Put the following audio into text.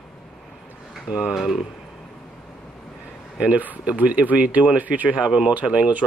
And if we do in the future have a multi-language